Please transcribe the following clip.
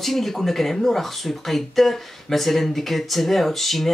اللي كنا كنعملو راه خصو يبقى يدار، مثلا ديك التباعد الاجتماعي.